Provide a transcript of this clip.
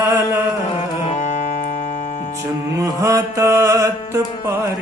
जन्म हातात पार.